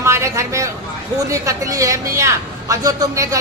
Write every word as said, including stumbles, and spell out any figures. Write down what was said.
हमारे घर में खूनी कतली है मियाँ, और जो तुमने।